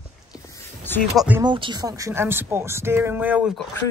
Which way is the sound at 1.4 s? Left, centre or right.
Centre.